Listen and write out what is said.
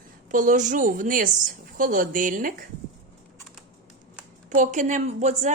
Положу вниз в холодильник, поки не, бо